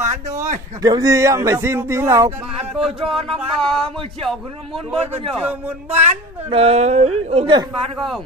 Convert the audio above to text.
Bán thôi. Kiểu gì em phải xin tí lộc. Bạn tôi cho 50 triệu cứ muốn bớt bao nhiêu? Chưa muốn bán. Đấy, ok. Muốn bán không?